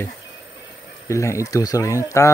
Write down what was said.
Ib leeg ib tug xwb los yeej qab.